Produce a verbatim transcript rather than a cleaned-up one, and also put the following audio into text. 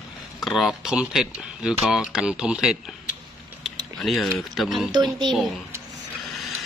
ក្រធំថេតឬក៏កាន់ធំថេតអានេះខ្ទឹម ពង។